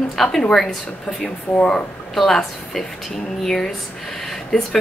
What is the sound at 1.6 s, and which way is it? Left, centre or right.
Speech, left.